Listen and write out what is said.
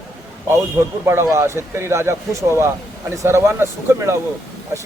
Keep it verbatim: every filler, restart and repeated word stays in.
पाऊस भरपूर पडावा, शेतकरी राजा खुश व्हावा आणि सर्वांना सुख मिळावं अशी.